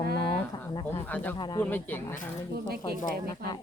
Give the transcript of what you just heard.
ของน้องค่ะนะคะ ผมอาจจะพูดไม่เก่งนะ ไม่อยู่ก็คอยบอกนะคะ